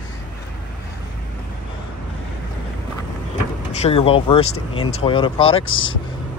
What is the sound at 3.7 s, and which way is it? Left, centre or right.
Speech, left.